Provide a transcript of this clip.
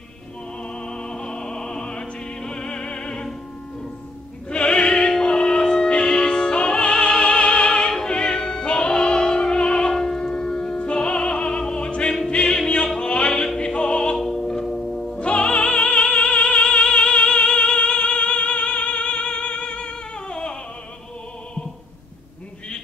Immagine che i fasti sogni indora, t'amo gentil mio palpito, t'amo. Di.